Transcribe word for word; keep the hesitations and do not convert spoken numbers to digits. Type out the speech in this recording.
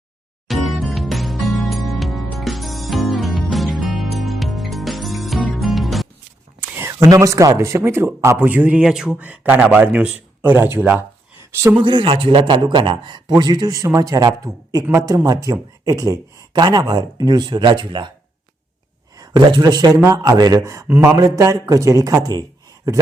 નમસ્કાર દર્શક મિત્રો, આપ જોઈ રહ્યા છો કાનાબાર ન્યૂઝ રાજુલા. સમગ્ર રાજુલા તાલુકાના પોઝિટિવ સમાચાર આપતું એકમાત્ર માધ્યમ એટલે કાનાબાર ન્યૂઝ રાજુલા. રાજુલા શહેરમાં આવેલ મામલતદાર કચેરી ખાતે.